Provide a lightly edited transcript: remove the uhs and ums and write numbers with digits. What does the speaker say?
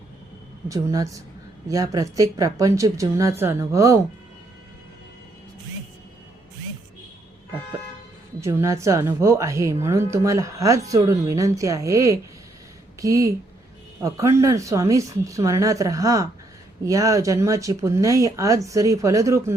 जीवनाच या प्रत्येक प्रापंचिक जीवनाचा अनुभव आहे. म्हणून तुम्हाला हात जोडून विनंती आहे की अखंड स्वामी स्मरणात राहा. या जन्माची पुण्याई आज जरी फलद्रूप.